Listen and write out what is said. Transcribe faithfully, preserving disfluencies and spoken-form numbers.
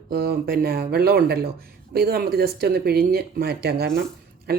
പിന്നെ വെള്ളമുണ്ടല്ലോ. അപ്പോൾ ഇത് നമുക്ക് ജസ്റ്റ് ഒന്ന് പിഴിഞ്ഞ് മാറ്റാം. കാരണം.